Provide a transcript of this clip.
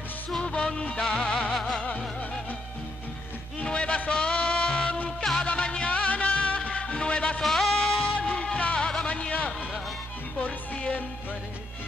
Su bondad. Nuevas son cada mañana, nuevas son cada mañana, y por siempre.